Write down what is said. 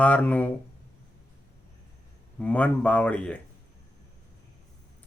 લુહારનું મન બાવળીએ.